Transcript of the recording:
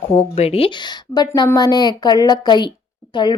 ಹೋಗಬೇಡಿ. ಬಟ್ ನಮ್ಮನೆ ಕಳ್ಳ ಕೈ ಕಳ್ಳ.